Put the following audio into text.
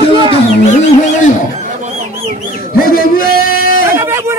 Odogwu.